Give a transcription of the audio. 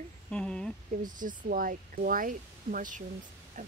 It was just like white mushrooms.